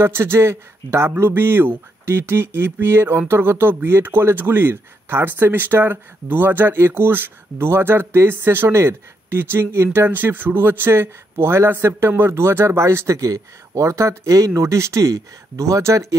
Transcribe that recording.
যাচ্ছে যে WBU TTEP এর অন্তর্গত বিএড কলেজগুলির থার্ড সেমিস্টার 2021-2023 সেশনের টিচিং ইন্টার্নশিপ শুরু হচ্ছে 1 সেপ্টেম্বর 2022 থেকে। অর্থাৎ এই নোটিশটি 2000।